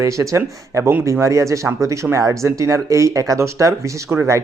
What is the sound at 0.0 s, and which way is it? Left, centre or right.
Speech, right.